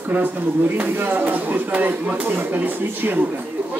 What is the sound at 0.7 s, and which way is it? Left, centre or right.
Speech, right.